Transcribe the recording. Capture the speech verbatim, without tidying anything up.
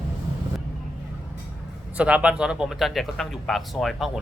สถาบันสอนทำผมอาจารย์ใหญ่ก็ตั้งอยู่ปากซอยพหล